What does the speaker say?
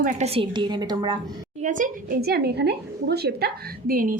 একটা শেপ দিয়ে নেবে তোমরা, ঠিক আছে? এই যে আমি এখানে পুরো শেপটা দিয়ে নিয়েছি।